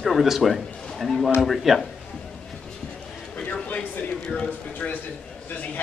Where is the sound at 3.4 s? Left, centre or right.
Left.